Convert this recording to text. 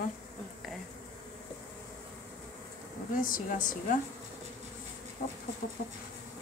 Οκ. Ωραία, σιγά σιγά. Οπ, οπ, οπ, οπ.